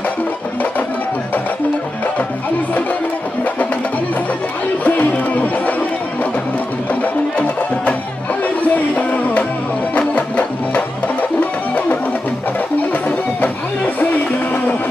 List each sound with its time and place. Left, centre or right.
4.8 s music: left
6.9 s music: left
13.4 s a sound: left